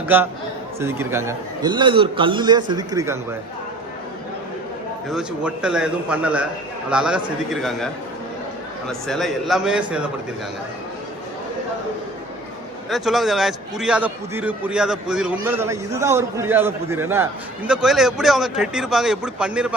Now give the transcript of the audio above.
அழகா செதுக்கியிருக்காங்க. எல்லாம் இது ஒரு கல்லுலேயே செதுக்கியிருக்காங்க பாரு. எதுவும் வச்சு ஒட்டலை, எதுவும் பண்ணலை, அவ்வளோ அழகாக செதுக்கியிருக்காங்க. ஆனால் சிலை எல்லாமே சேதப்படுத்தியிருக்காங்க. என்ன சொல்லுவாங்க guys, புரியாத புதிர், புரியாத புதிர். உண்மையில சொன்னா இதுதான் ஒரு புரியாத புதிர். ஏன்னா இந்த கோயிலை எப்படி அவங்க கட்டியிருப்பாங்க, எப்படி பண்ணியிருப்பாங்க.